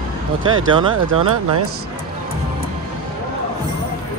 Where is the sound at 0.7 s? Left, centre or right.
Centre.